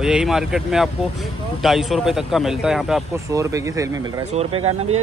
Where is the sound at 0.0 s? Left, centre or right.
Centre; by 4.6 s right.